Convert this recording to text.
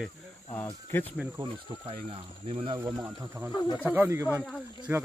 Catchment-ko nosto ka·enga. Nimina uamang an·tangtangan ku·rachaka, unigimin chinga.